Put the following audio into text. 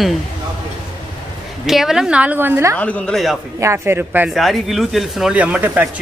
కేవలం 450 450 రూపాయలు. శారీ విలువ తెలిసిన వాళ్ళు ఎమ్మటే ప్యాక్.